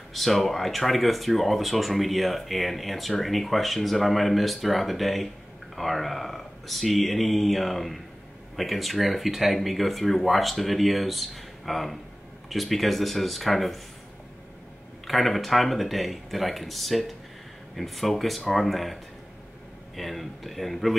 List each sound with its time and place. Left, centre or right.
0.1 s speech: centre
15.0 s speech: centre
20.0 s speech: centre